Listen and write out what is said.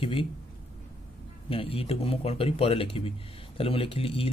ଲେଖିବି ନା ଇଟାକୁ ମୁଁ କ'ଣ କରିବି, ପରେ ଲେଖିବି। ତାହେଲେ ମୁଁ ଲେଖିଲି ଇ।